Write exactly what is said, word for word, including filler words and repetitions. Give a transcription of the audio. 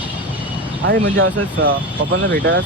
आहे म्हणजे असंच अं, पप्पांना भेटायला.